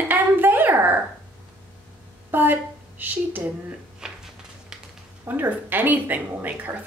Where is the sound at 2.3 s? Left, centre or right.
Right.